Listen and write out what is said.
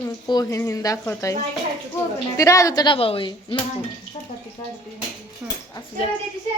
पोहे हिन दाखवताय. ते राधाचा डबा होय, नको. चपाती काढते. असू द्या.